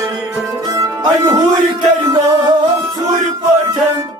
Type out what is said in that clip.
أمۍ ہُرۍ کٔرنو ژوٗرِ پٲٹھۍ۔